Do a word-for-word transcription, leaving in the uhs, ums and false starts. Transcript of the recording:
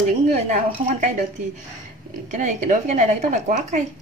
Những người nào không ăn cay được thì cái này, đối với cái này là rất là quá cay.